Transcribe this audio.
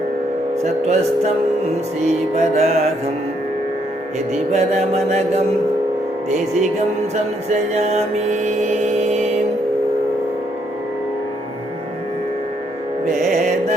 சத்வஸ்தம் ஸ்ரீவராகம் யதிவரமனகம் தேசிகம் சம்சயாமி. வேத.